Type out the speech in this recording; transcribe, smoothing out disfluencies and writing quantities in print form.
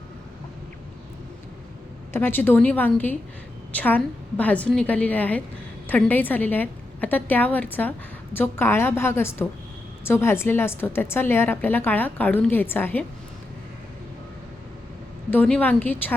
तर माझी दोन्ही वांगी छान भाजून निघालेली आहेत, थंडही झालेले आहेत. आता त्यावरचा जो काळा भाग असतो, जो भाजलेला असतो, त्याचा लेअर आपल्याला काळा काढून घ्यायचा आहे. दोन्ही वांगी छान.